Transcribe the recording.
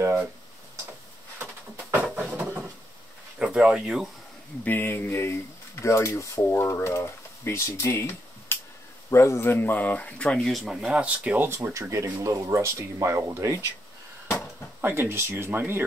A value being a value for BCD, rather than trying to use my math skills, which are getting a little rusty in my old age, I can just use my meter.